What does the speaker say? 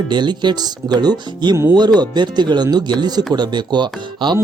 ಡೆಲಿಗೇಟ್ಸ್ಗಳು ಈ ಮೂವರು ಅಭ್ಯರ್ಥಿಗಳನ್ನು ಗೆಲ್ಲಿಸಿಕೊಡಬೇಕು. ಆ.